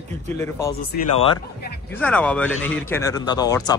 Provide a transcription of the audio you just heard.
Kültürleri fazlasıyla var. Güzel ama böyle nehir kenarında da ortam.